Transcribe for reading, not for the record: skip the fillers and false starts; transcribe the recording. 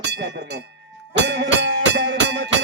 बोला बोला बाळूमामाच्या.